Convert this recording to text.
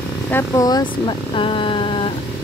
Tapos,